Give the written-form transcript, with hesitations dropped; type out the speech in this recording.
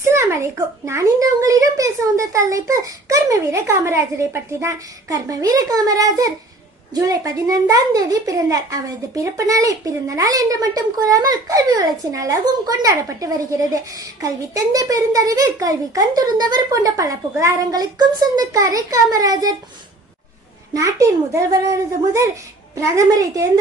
அஸ்ஸலாமு அலைக்கும். நான் இன்று உங்களிடம் பேச வந்த தலைப்பு கர்மவீர காமராஜரை பற்றி தான். கர்மவீர காமராஜர் ஜூலை 15ஆம் தேதி பிறந்தார். அவரது பிறப்பு நாளை பிறந்த நாள் என்று மட்டும் கூறாமல் கல்வி வளர்ச்சி நாளாகவும் கொண்டாடப்பட்டு வருகிறது. கல்வி தந்தை பெருந்தறிவு, கல்வி கண் துறந்தவர் போன்ற பல புகழாரங்களுக்கும் சொந்தக்காரர் காமராஜர். நாட்டின் முதல்வரானது முதல் பிரதமரை தேர்ந்து